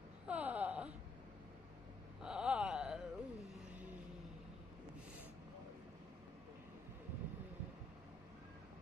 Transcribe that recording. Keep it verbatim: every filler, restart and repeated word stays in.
Ah. Ah.